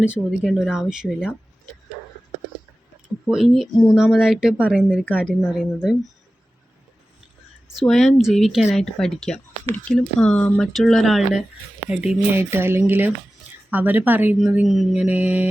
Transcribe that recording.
ചോദിക്കേണ്ട ഒരാവശ്യമില്ല. അപ്പോൾ ഇനി മൂന്നാമതായിട്ട് പറയുന്നൊരു കാര്യം എന്ന് പറയുന്നത് സ്വയം ജീവിക്കാനായിട്ട് പഠിക്കുക. ഒരിക്കലും മറ്റുള്ള ഒരാളുടെ അടിമയായിട്ട് അല്ലെങ്കിൽ അവർ പറയുന്നതിങ്ങനെ.